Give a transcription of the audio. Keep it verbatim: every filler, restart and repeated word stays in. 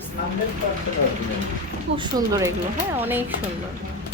Hundred percent original. খুব সুন্দর এগুলো, হ্যাঁ, অনেক সুন্দর।